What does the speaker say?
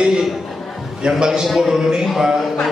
Yang paling sepuh dulu nih Pak.